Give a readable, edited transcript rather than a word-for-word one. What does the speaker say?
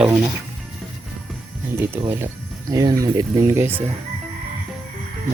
Una. Nandito wala. Ayun, maliit din guys oh.